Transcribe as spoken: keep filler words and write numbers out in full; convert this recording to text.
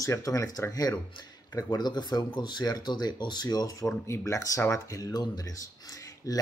Concierto en el extranjero. Recuerdo que fue un concierto de Ozzy Osbourne y Black Sabbath en Londres.